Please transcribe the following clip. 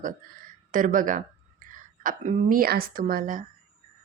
तर बघा, मी आज तुम्हाला.